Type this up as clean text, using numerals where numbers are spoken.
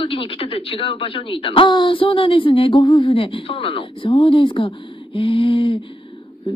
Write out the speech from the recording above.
時に来てて違う場所にいたの。ああ、そうなんですね。ご夫婦で。そうなの。そうですか。ええ。